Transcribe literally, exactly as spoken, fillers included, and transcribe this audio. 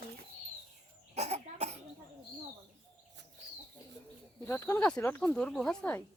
লটকন গাছে লটকন ধরবো হাসাই।